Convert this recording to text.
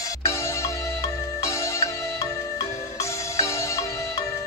(no speech)